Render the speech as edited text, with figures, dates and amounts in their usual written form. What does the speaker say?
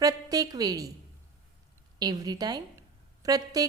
प्रत्येक वेळी. Every time, प्रत्येक.